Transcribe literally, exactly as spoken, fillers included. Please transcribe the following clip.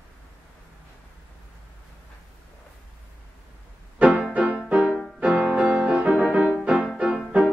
(no speech)